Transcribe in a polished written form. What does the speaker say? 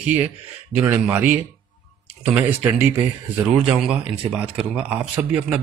है जिन्होंने मारी है। तो मैं इस डंडी पे ज़रूर जाऊंगा, इनसे बात करूंगा। आप सब भी अपना।